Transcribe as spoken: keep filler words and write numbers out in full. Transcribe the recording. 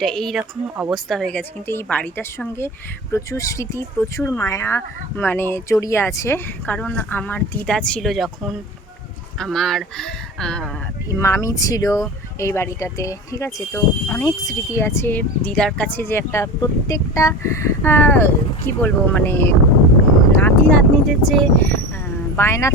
এই রকম অবস্থা হয়ে গেছে। কিন্তু এই বাড়িটার সঙ্গে প্রচুর স্মৃতি, প্রচুর মায়া মানে জড়িয়ে আছে। কারণ আমার দিদা ছিল যখন, আমার মামি ছিল এই বাড়িটাতে, ঠিক আছে? তো অনেক স্মৃতি আছে দিদার কাছে, যে একটা প্রত্যেকটা কি বলবো মানে নাতি নাতনিদের যে বায়না।